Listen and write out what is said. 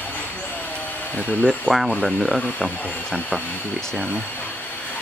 Để tôi lướt qua một lần nữa cái tổng thể sản phẩm cho quý vị xem nhé.